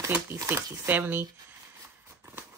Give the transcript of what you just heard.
50, 60, 70.